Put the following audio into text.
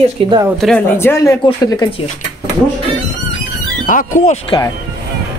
Да, вот реально идеальная кошка для консьержки. Кошка? А кошка?